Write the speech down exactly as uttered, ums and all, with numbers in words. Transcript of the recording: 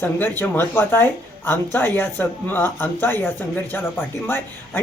संघर्ष महत्त्वाचा आहे. आमचा या स आमचा या संघर्षाला पाठिंबा आहे. आणि.